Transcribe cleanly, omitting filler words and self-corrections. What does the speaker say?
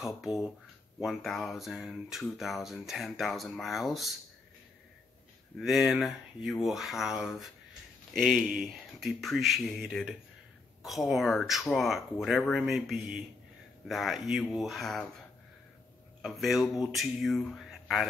Couple 1,000, 2,000, 10,000 miles, then you will have a depreciated car, truck, whatever it may be, that you will have available to you at